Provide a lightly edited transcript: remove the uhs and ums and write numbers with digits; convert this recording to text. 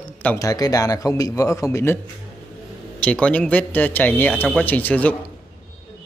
Tổng thể cây đàn là không bị vỡ, không bị nứt, chỉ có những vết chảy nhẹ trong quá trình sử dụng.